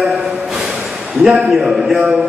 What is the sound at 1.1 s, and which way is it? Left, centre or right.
A man's voice, centre.